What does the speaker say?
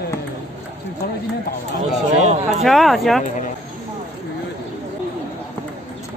好球，好球！